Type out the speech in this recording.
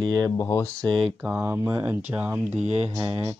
लिए बहुत से काम अंजाम दिए हैं।